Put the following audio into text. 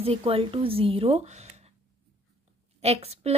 Is equal to 0, x plus.